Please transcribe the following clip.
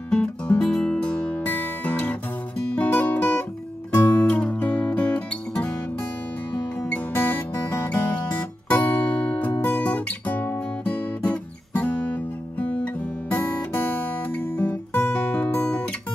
(no speech)